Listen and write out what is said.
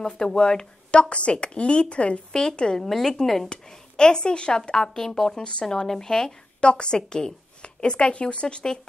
Of the word toxic, lethal, fatal, malignant, ऐसे शब्द आपके इंपॉर्टेंट सिनोनिम हैं टॉक्सिक के। इसका एक यूसेज देखते।